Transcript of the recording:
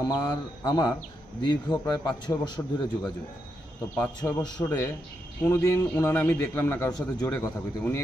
আমার দীর্ঘ প্রায় 5-6 বছর ধরে যোগাযোগ। তো 5-6 বছরে কোনোদিন ওনারা আমি দেখলাম না কারোর সাথে জোরে কথা কইতে। উনি।